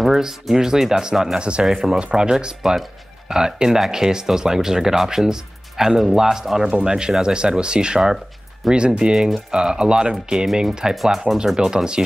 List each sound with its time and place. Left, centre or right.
0.0 s speech: centre
1.4 s speech: right
2.6 s speech: centre
11.0 s speech: centre
11.5 s speech: centre